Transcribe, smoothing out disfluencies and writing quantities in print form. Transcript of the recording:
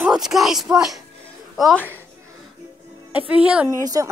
Guys, but well, if you hear the music,